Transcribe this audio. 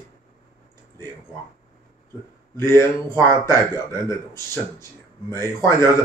莲花，就莲花代表的那种圣洁，美。换句话说。